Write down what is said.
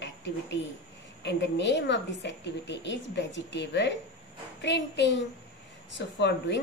Activity, and the name of this activity is vegetable printing. So for doing